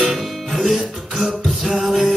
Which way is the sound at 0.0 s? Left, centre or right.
Centre.